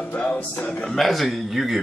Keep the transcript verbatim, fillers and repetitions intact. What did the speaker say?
Imagine you get.